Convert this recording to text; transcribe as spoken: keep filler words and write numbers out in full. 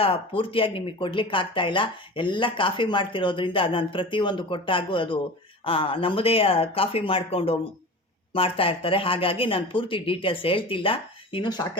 ಪೂರ್ತಿಯಾಗಿ ನಿಮಗೆ ಕೊಡ್ಲಿಕ್ಕೆ ಆಗ್ತಾ ಇಲ್ಲ. ಎಲ್ಲ ಕಾಫಿ ಮಾಡ್ತಿರೋದ್ರಿಂದ ನಾನು ಪ್ರತಿಯೊಂದು ಕೊಟ್ಟಾಗೂ ಅದು ನಮ್ಮದೇ ಕಾಫಿ ಮಾಡಿಕೊಂಡು ಮಾಡ್ತಾ ಇರ್ತಾರೆ. ಹಾಗಾಗಿ ನಾನು ಪೂರ್ತಿ ಡೀಟೇಲ್ಸ್ ಹೇಳ್ತಿಲ್ಲ. ಇನ್ನೂ ಸಾಕಷ್ಟು.